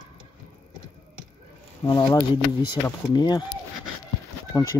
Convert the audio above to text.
Voilà, là j'ai dévissé la première. Continue.